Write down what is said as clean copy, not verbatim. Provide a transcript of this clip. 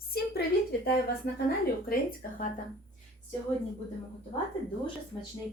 Всім привіт! Вітаю вас на каналі Українська хата. Сьогодні будемо готувати дуже смачний